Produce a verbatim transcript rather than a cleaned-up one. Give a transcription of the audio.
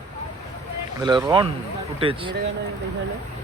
இதில் Ron footage.